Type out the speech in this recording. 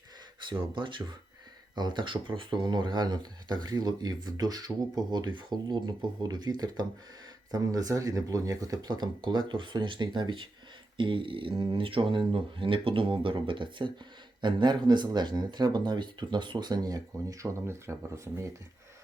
всього бачив. Але так, що просто воно реально так гріло і в дощову погоду, і в холодну погоду, вітер там взагалі не було ніякого тепла, там колектор сонячний навіть і нічого не подумав би робити. Це енергонезалежне, не треба навіть тут насоса ніякого, нічого нам не треба, розумієте?